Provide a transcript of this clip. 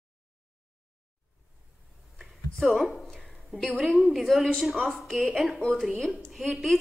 So during dissolution of KNO3, heat is